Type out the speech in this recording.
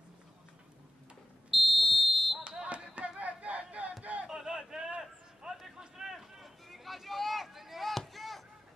Hajde, Kushtrim!